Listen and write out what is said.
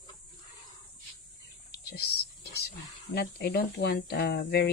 Just this one. Not, I don't want a very